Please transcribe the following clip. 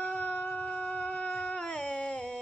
Ôi,